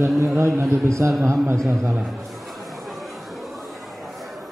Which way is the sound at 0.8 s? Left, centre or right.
Right.